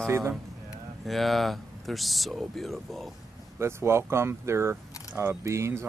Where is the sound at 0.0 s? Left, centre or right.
Right.